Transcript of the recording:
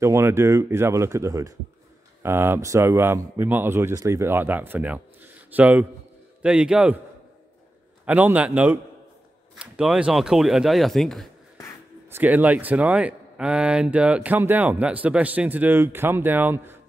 they want to do is have a look at the hood. So we might as well just leave it like that for now. So there you go. And on that note, guys, I'll call it a day, I think. It's getting late tonight. And come down. That's the best thing to do. Come down.